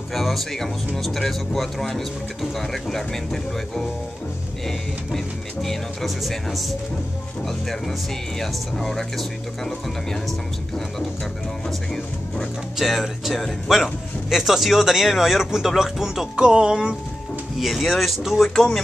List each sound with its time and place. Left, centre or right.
0.1 s speech: centre
8.4 s speech: centre
11.9 s speech: centre
16.3 s speech: centre
17.6 s speech: centre
18.5 s speech: centre